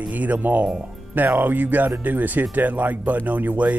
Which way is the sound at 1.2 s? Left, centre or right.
Right.